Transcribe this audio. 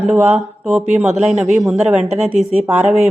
కండువా, టోపీ మొదలైనవి ముందర వెంటనే తీసి పారవేయమని.